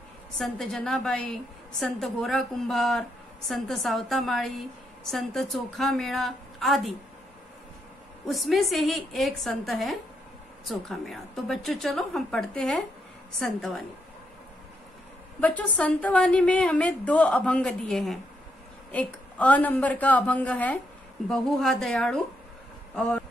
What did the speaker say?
संत जनाबाई, संत गोरा कुंभार, संत सावता माळी, संत चोखा मेळा आदि। उसमें से ही एक संत है चोखा मेळा। तो बच्चों चलो हम पढ़ते हैं संतवाणी। बच्चों संतवाणी में हमें दो अभंग दिए हैं। एक अ नंबर का अभंग है बहु हा दयाळू और।